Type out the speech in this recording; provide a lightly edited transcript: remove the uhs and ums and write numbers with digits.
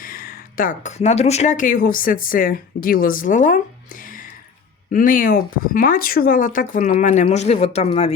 Так, на друшляк я його все це діло злила, не обмачувала, так воно в мене, можливо, там навіть.